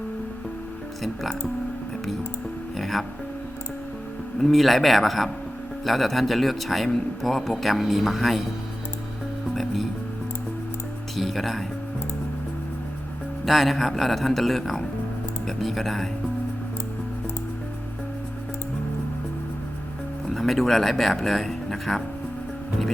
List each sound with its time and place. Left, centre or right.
1.0 s a man's voice: centre
2.7 s music: centre
4.4 s a man's voice: centre
11.2 s a man's voice: centre
13.4 s a man's voice: centre
20.3 s speech: centre